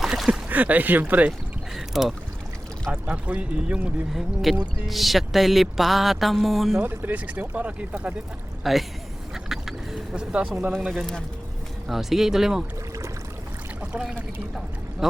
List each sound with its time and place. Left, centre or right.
0.0 s a sound: centre
0.4 s speech: right
1.7 s speech: centre
2.9 s speech: centre
4.5 s music: centre
6.8 s speech: right
8.7 s music: centre
9.3 s duck: centre
10.8 s music: centre
13.9 s speech: centre